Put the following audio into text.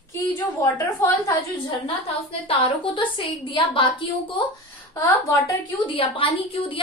कि जो वाटरफॉल था, जो झरना था, उसने तारों को तो सेक दिया, बाकियों को वाटर क्यों दिया, पानी क्यों दिया?